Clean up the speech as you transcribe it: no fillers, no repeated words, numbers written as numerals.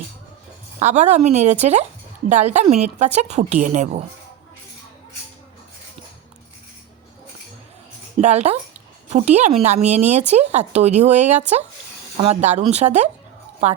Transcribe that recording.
আবারও আমি নেড়ে চেড়ে ডালটা মিনিট 5 ফুটিয়ে নেব। ডালটা ফুটিয়ে আমি নামিয়ে নিয়েছি আর তৈরি হয়ে গেছে আমার দারুণ স্বাদের।